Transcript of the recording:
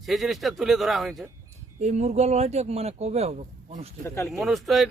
সেই জিনিসটা তুলে ধরা হয়েছে। এই মুরগা লড়াইটা মানে কবে হবে অনুষ্ঠিত? মনুষ্য।